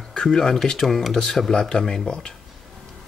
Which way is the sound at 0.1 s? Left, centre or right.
Centre.